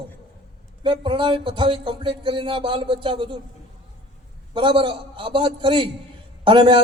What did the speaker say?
મેં પ્રણાવી પથાવી કમ્પ્લીટ કરીને બાલ બચ્ચા બધું બરાબર આબાદ કરી અને મેં.